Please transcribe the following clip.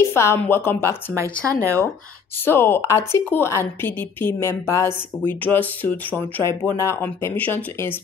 Fam, welcome back to my channel. So Atiku and PDP members withdraw suit from tribunal on permission to